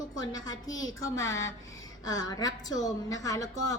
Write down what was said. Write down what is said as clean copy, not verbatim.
ๆคนนะคะที่เข้ามา รับชมนะคะ แล้วก็